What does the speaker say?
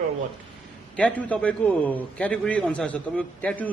What? Tattoo तपाईँको category अनुसार छ। तपाईँको ट्याटु।